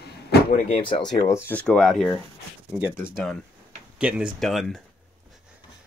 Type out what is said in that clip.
When a game sells. Here, let's just go out here and get this done. Getting this done.